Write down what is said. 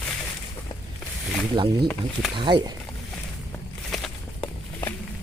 หลังนี้หลังสุดท้าย